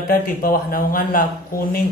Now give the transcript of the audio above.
Di bawah naungan Lakuning.